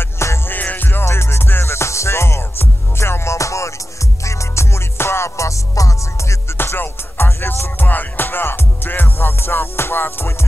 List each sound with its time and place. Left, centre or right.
0.0 s music: left
0.5 s music: left
1.0 s music: left
6.5 s music: left